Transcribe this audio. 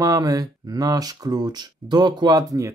Mamy nasz klucz dokładnie.